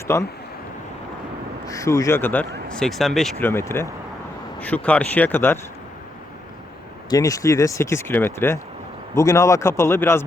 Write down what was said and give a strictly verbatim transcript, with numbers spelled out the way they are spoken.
Uçtan şu uca kadar seksen beş kilometre. Şu karşıya kadar genişliği de sekiz kilometre. Bugün hava kapalı, biraz.